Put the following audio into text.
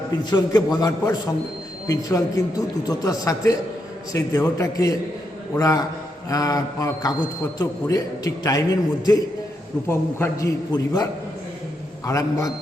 প্রিন্সিপালকে বলার পর প্রিন্সিপাল কিন্তু দ্রুততার সাথে সেই দেহটাকে ওরা কাগজপত্র করে ঠিক টাইমের মধ্যেই রূপক মুখার্জির পরিবার আরামবাগ।